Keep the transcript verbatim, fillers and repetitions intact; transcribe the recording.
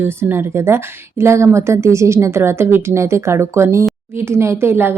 చూస్తున్నారు కదా, ఇలాగ మొత్తం తీసేసిన తర్వాత వీటిని అయితే కడుక్కొని వీటిని అయితే ఇలాగ.